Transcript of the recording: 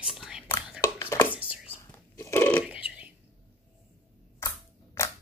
Slime, the other one was my sister's. Are you guys ready?